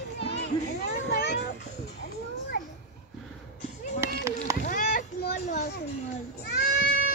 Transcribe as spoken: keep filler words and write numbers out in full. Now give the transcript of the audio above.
Small, small.